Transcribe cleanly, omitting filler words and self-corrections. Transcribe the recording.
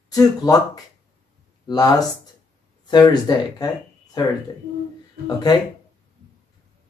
2 o'clock last Thursday, okay? Thursday, okay.